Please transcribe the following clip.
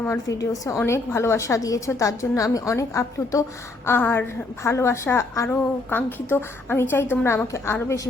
আমার ভিডিওসে অনেক ভালোবাসা দিয়েছো, তার জন্য আমি অনেক আপ্লুত আর ভালোবাসা আরও কাঙ্ক্ষিত। আমি চাই তোমরা আমাকে আরও বেশি।